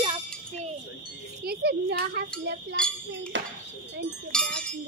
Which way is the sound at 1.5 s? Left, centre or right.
Right.